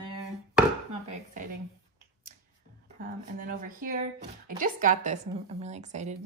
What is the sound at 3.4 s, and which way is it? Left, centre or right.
A woman's voice, centre.